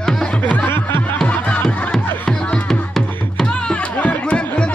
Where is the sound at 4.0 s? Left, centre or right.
Left.